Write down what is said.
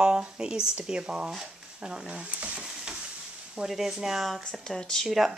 It used to be a ball. I don't know what it is now, except a chewed up.